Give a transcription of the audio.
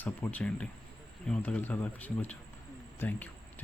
Support చేయండి. మేమంతా కలిసి సరదా ఫిషింగ్ వచ్చాం. Thank you.